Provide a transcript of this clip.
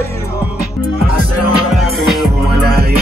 I sit on the balcony and wonder how you.